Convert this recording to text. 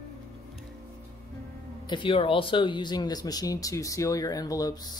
If you are also using this machine to seal your envelopes